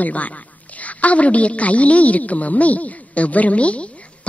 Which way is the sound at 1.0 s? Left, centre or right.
Left.